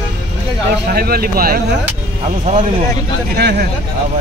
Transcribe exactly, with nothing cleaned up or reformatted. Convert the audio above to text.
সাহেব আলী ভাই। আলু সালা দিব। হ্যাঁ হ্যাঁ।